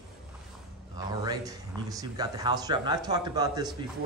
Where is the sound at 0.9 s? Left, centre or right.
Centre.